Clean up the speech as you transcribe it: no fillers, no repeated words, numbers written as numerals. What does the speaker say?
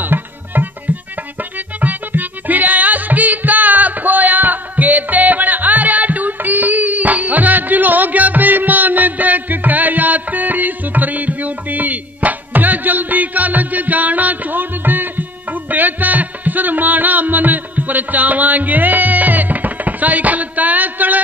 फिर आशिकी का खोया के देवण आर्या ड्यूटी। अरे दिल हो गया बेईमान देख के या तेरी सुथरी ब्यूटी। जे जल्दी कॉलेज जाना छोड़ दे, बुढ़े ते शर्माना मन परचावांगे। साइकिल तै तले।